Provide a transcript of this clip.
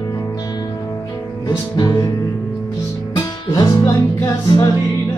Después, las blancas salinas.